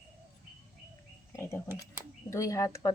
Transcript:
এই দেখুন দুই হাত।